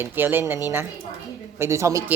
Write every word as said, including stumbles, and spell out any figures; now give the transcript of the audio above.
เห็นเกลเล่นอันนี้นะ ไปดูช่องมิเกล.